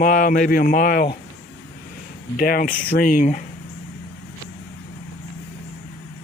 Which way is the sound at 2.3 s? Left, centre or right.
Left.